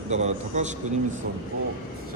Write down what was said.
だから高橋国光さんと。